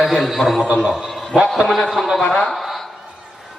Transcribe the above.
Siyen Brahmodondo. Bortomane Chondropara.